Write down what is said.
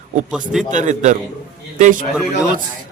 ಉಪಸ್ಥಿತರಿದ್ದರು. ತೇಜ್ ಪ್ರಭು ನ್ಯೂಸ್.